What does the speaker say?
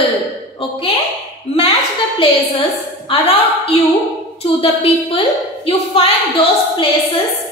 Okay, match the places around you to the people you find those places.